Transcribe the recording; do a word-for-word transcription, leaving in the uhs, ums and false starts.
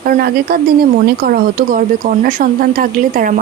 কারণ আগেকার দিনে মনে করা হতো গর্ভে কন্যা সন্তান থাকলে তারা।